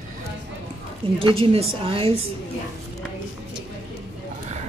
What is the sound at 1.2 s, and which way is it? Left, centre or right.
Speech, right.